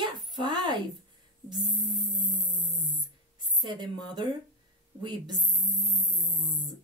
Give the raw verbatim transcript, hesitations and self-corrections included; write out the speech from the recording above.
Are five. Bzzz, said the mother. We bzzz.